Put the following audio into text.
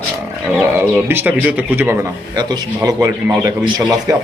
20টা ভিডিওতে খুঁজে পাবে না, এত ভালো কোয়ালিটির মাল দেখাবো ইনশাল্লাহ আজকে।